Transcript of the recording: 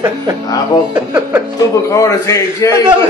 Ah, well, double corners here, Jay.